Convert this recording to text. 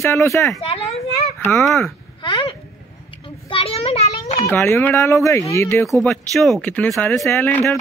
सेलों से? सेलों से? हाँ। हम गाड़ियों में डालेंगे। गाड़ियों में डालोगे? ये देखो बच्चों कितने सारे सेल हैं इधर।